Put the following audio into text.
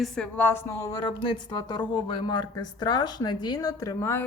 Власного виробництва торгової марки Страж надійно тримають.